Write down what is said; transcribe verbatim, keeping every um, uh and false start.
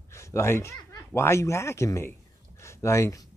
Like, why are you hacking me? Like,